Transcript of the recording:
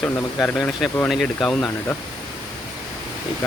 നമുക്ക് current connection എപ്പോൾ വേണമെങ്കിലും എടുക്കാവുന്നതാണ് കേട്ടോ. ഈ.